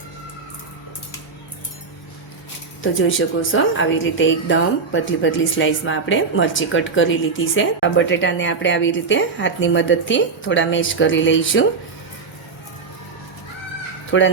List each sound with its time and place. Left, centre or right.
2.8 s a woman's voice: left
14.1 s a woman's voice: left